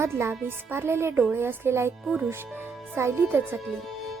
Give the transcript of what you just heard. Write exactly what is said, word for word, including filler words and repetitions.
मधला विस्फारलेले डोळे असलेला एक पुरुष. सायली दचकली.